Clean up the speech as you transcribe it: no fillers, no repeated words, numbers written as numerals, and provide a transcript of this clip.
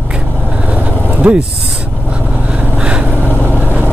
This.